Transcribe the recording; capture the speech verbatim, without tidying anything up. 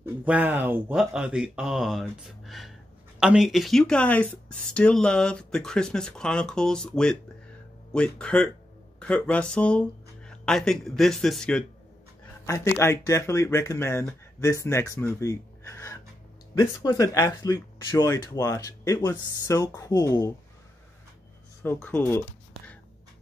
Wow, what are the odds? I mean, if you guys still love the Christmas Chronicles with, with Kurt, Kurt Russell, I think this is your... I think I definitely recommend this next movie. This was an absolute joy to watch. It was so cool. So cool.